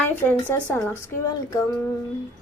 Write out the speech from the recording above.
Hi friends, సలాక్స్కి welcome.